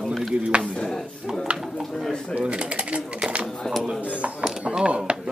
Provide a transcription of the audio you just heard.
I'm going to give you one to hit. Go ahead. Oh.